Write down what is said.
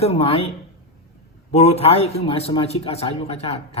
เครื่องหมาย โบโลไทเครื่องหมายสมาชิกอาสายุวกาชาดไท